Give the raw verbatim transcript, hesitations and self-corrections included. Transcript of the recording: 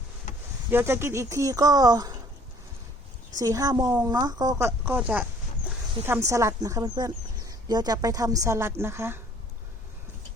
เดี๋ยวจะกินอีกทีก็ สี่ห้าโมงเนาะก็ก็ก็จะ ไปทำสลัดนะคะเพื่อนๆ เดี๋ยวจะไปทำสลัดนะคะ